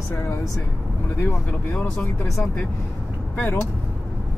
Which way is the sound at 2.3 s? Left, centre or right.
Centre.